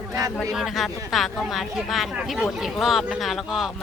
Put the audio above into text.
วันนี้นะคะตุ๊กตาก็มาที่บ้านพี่บุตรอีกรอบนะคะ แล้วก็